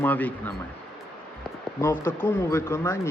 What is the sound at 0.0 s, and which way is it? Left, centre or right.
Speech, centre.